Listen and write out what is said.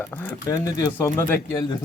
Ben de diyor sonuna dek geldin.